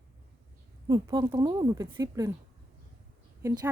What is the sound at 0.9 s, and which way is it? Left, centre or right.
Speech, centre.